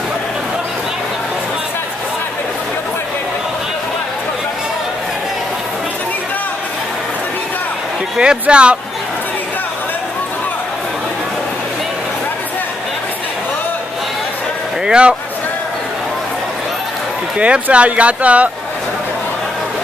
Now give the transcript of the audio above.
Kick the hips out. There you go. Kick the hips out. You got the...